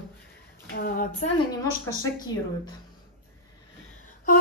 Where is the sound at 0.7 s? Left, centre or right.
Left.